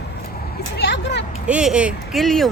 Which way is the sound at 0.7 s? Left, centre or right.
Left.